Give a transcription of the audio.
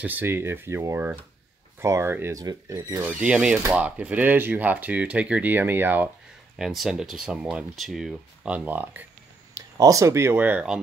To see if your car is, if your DME is locked. If it is, you have to take your DME out and send it to someone to unlock. Also be aware, on